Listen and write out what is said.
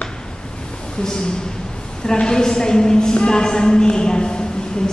Così, tra questa immensità s'annega il pensiero.